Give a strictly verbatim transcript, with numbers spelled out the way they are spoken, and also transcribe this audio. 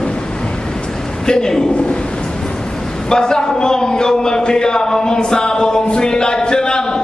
Kenn ñemewu ba sax moom yawmal qiyaama, moom saa borom suy laaj ca naan.